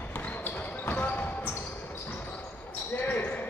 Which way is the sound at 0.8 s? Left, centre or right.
Left.